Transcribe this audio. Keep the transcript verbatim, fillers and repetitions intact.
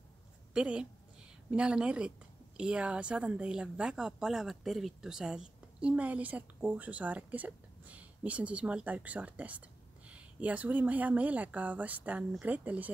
Tere! Mina olen Errit ja saadan teile väga palevad tervitused imeliselt Gozo saarekeselt, mis on siis Malta üks saartest. Ja suurima heameelega vastan Gretelise.